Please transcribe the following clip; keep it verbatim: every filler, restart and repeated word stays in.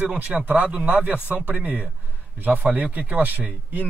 Não tinha entrado na versão Premier. Já falei o que que eu achei. E